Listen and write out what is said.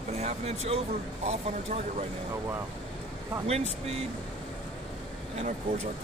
And a half an inch over off on our target right now. Oh, wow. Huh. Wind speed, and of course our